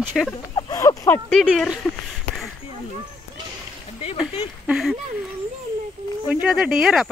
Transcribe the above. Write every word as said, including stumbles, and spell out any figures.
പട്ടി ഡിയർ. കുഞ്ചു, അത് ഡിയറാ.